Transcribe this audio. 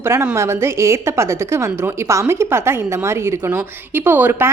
சூப்பராக நம்ம வந்து ஏற்ற பதத்துக்கு வந்துடும். இப்போ அமுக்கி பார்த்தா இந்த மாதிரி இருக்கணும். இப்போ ஒரு